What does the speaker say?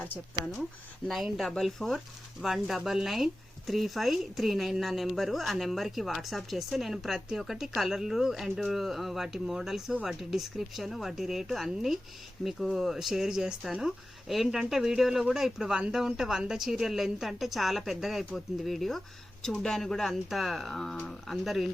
చెప్తాను. 9441993539 నా నెంబరు. ఆ నెంబర్కి వాట్సాప్ చేస్తే నేను ప్రతి ఒక్కటి కలర్లు అండ్ వాటి మోడల్స్, వాటి డిస్క్రిప్షన్, వాటి రేటు అన్నీ మీకు షేర్ చేస్తాను. ఏంటంటే వీడియోలో కూడా ఇప్పుడు 100 ఉంటే 100 చీరల లెంత్ అంటే చాలా పెద్దగా అయిపోతుంది వీడియో. చూడ్డానికి కూడా అంత అందరూ.